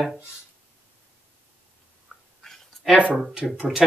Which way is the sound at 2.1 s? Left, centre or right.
Centre.